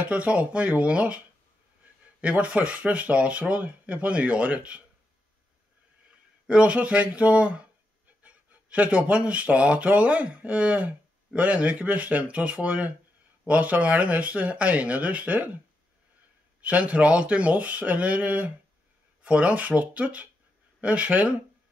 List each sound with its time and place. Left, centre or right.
0.0 s speech: right
2.2 s speech: right
6.4 s speech: centre
16.6 s speech: right